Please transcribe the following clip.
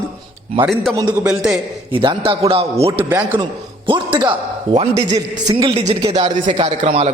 మరింత ముందుకు వెళ్తే ఇదంతా కూడా ఓటు బ్యాంకును పూర్తిగా one digit, single డిజిట్కే దారితీసే కార్యక్రమాలు.